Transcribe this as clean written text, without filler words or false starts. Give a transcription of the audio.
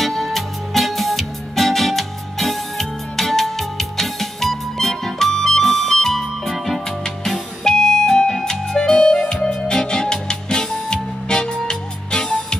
(no speech)